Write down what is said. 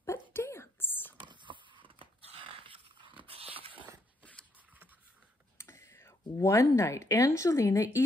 but dance. One night, Angelina